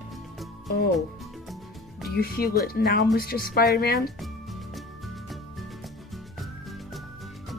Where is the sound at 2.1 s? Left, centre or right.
Left.